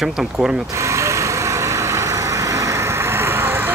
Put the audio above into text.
Чем там кормят?